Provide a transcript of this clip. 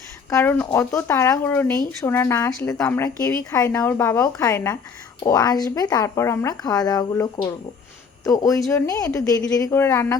কারণ অত তাড়াহুড়ো নেই, সোনা না আসলে তো আমরা কেউই খাই না, ওর বাবাও খায় না। ও আসবে তারপর আমরা খাওয়া দাওয়াগুলো করব। তো ওই জন্যে একটু দেরি দেরি করে রান্না।